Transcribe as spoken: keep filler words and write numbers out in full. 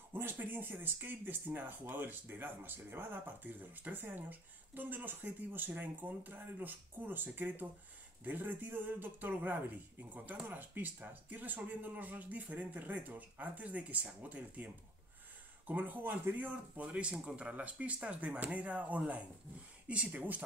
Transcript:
Una experiencia de escape destinada a jugadores de edad más elevada, a partir de los trece años, donde el objetivo será encontrar el oscuro secreto del retiro del doctor Gravely, encontrando las pistas y resolviendo los diferentes retos antes de que se agote el tiempo. Como en el juego anterior, podréis encontrar las pistas de manera online. Y si te gusta